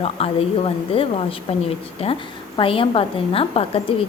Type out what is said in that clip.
அதையும் வந்து வாஷ் பண்ணி வச்சுட்டேன். பையன் பார்த்தீங்கன்னா பக்கத்து வீட்டு.